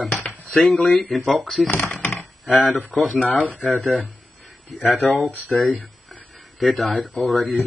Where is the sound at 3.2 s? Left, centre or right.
Left.